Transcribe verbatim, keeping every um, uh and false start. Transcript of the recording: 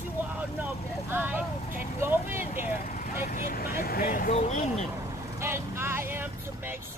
You all know that I can go in there and get my Can't go in there. And I am to make sure.